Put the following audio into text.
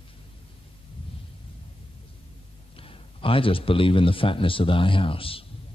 I just believe in the fatness of thy house.